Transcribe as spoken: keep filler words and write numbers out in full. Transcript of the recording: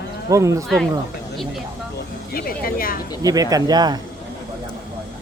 วงวง ยี่สิบเอ็ดกันยา ยี่สิบเอ็ดกันยา